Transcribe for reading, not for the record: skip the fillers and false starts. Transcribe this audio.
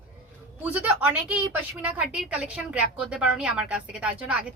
পুজোতে অনেকেই এই পশমিনা খাড্ডির কালেকশন গ্র্যাব করতে পারোনি আমার কাছ থেকে, তার জন্য আগে।